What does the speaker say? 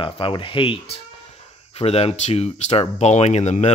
I would hate for them to start bowing in the middle.